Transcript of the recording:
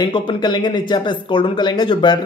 Link open कर लेंगे, नीचे आप स्क्रॉल डाउन कर लेंगे, जो बैटरी।